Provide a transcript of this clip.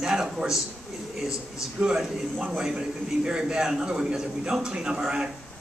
That, of course, is good in one way, but it could be very bad another way, because if we don't clean up our act,